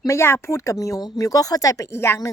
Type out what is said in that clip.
แม่ย่าพูดกับหมิว หมิวก็เข้าใจไปอีกอย่างหนึ่ง